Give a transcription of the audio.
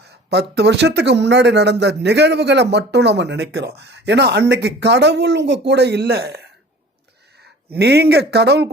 10 வருஷத்துக்கு முன்னாடி நடந்த நிகழ்வுகளை மட்டும் நம்ம நினைக்கிறோம். ஏன்னா அன்னைக்கு கடவுள் உங்க கூட இல்லை, நீங்க கடவுள்.